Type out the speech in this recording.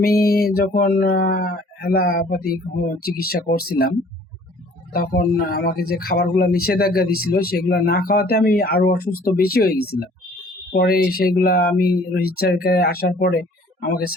আমি যখন অ্যালোপ্যাথিক চিকিৎসা করছিলাম, তখন আমাকে যে খাবারগুলো নিষেধাজ্ঞা দিছিল সেগুলো না খাওয়াতে আমি আরও অসুস্থ বেশি হয়ে গেছিলাম। পরে সেগুলা আমি রশিদ স্যারের কাছে আসার পরে আমাকে।